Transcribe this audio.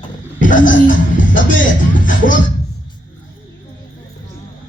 தம்பி.